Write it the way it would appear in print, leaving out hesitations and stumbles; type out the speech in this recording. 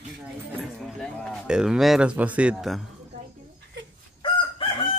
El mero esposito.